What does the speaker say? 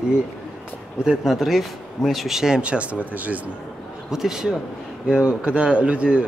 И вот этот надрыв мы ощущаем часто в этой жизни. Вот и все. Когда люди